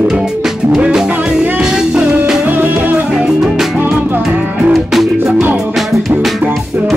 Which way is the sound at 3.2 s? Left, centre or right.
Centre.